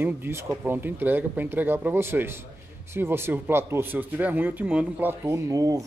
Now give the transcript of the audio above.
Um disco à pronta entrega para entregar para vocês. Se o platô seu estiver ruim, eu te mando um platô novo.